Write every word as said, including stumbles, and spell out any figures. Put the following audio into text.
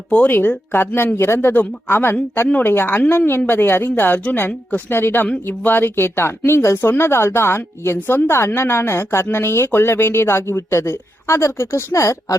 போரில் கர்ணன் இறந்ததும் அவன் தன்னுடைய அண்ணன் என்பதை அறிந்த அர்ஜுனன் கிருஷ்ணரிடம் இவ்வாறு கேட்டான்: நீங்கள் சொன்னதால் தான் என் சொந்த அண்ணனான கர்ணனையே கொல்ல வேண்டியதாகிவிட்டது. அதற்கு கிருஷ்ணர்.